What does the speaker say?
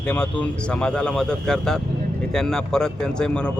माध्यमातून समाजाला मदत करतात. मी त्यांना परत त्यांचंही.